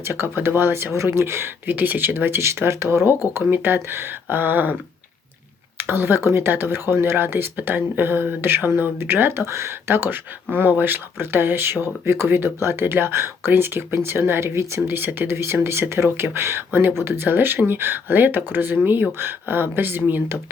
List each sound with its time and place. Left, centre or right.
0.1 s speech: right
1.7 s speech: right
9.5 s speech: right
9.9 s speech: right